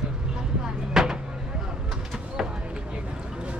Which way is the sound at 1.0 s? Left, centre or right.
Centre.